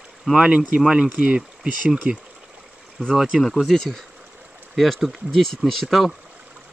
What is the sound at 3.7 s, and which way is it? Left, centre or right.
Speech, centre.